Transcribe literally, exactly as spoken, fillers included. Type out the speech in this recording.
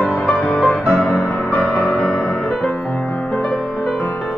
(no speech)